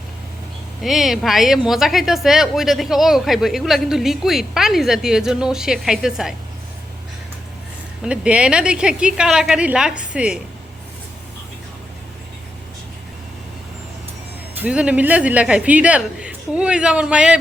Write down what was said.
হ্যাঁ ভাই মজা খাইতেছে, ওইটা দেখে ও খাইবো। এগুলা কিন্তু লিকুইড পানি জাতীয়, এজন্য সে খাইতে চায়। মানে দেয় না দেখে কি কারাকারি লাগছে, দুইজনে মিল্লা জিল্লা খায়। ফিডার ওই যে আমার মায়া।